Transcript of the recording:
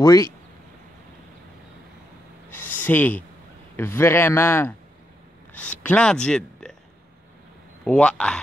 Oui, c'est vraiment splendide. Ouais.